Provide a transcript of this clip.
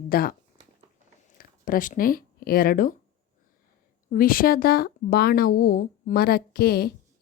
ಪ್ರಶ್ನೆ 2: ವಿಷದ ಬಾಣವು ಮರಕ್ಕೆ.